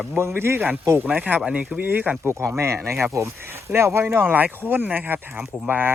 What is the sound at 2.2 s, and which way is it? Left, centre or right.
Speech, right.